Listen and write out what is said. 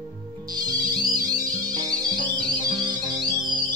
(no speech)